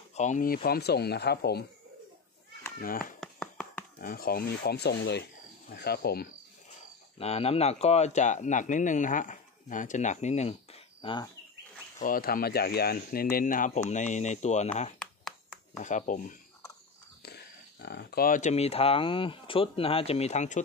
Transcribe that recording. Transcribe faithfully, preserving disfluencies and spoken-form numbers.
ของมีพร้อมส่งนะครับผม นะ นะของมีพร้อมส่งเลยนะครับผม นะน้ำหนักก็จะหนักนิดนึงนะฮะนะจะหนักนิดนึงนะ ก็ทำมาจากยานเน้นๆนะครับผมในในตัวนะฮะ นะครับผม ก็จะมีทั้งชุดนะฮะจะมีทั้งชุด